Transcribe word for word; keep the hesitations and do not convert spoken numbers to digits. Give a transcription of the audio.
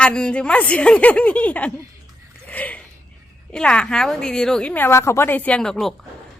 อันสิมาเสียงแค่นี้หยัง อีหล่าหาเบิ่งดีๆลูกอีแม่ว่าเขาบ่ได้เสียงดอกลูก